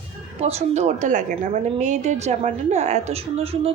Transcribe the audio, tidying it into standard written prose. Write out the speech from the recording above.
পছন্দ করতে লাগে না। মানে মেয়েদের জামাটা না এত সুন্দর সুন্দর।